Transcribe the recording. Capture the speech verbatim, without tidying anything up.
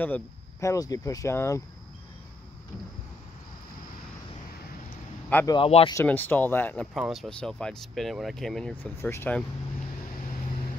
The pedals get pushed down. I, I watched them install that, and I promised myself I'd spin it when I came in here for the first time.